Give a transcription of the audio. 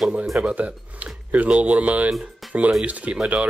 One of mine, how about that? Here's an old one of mine from when I used to keep my daughter.